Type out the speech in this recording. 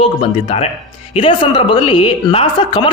ಹೋಗಿ ಬಂದಿದ್ದಾರೆ. ಇದೇ ಸಂದರ್ಭದಲ್ಲಿ ನಾಸಾ.